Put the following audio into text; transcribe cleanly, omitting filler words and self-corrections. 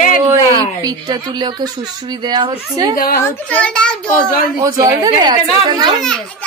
এই পিঠটা তুলে ওকে সুড়সুড়ি দেওয়া হচ্ছে। দেওয়া হচ্ছে। ও জল ও জল দেবে? আচ্ছা, এটা নাও।